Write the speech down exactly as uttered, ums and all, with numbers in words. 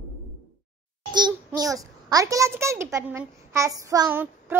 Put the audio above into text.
Breaking news. Archaeological Department has found.